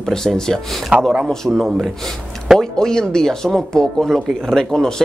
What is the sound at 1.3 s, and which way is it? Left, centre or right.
Speech, centre.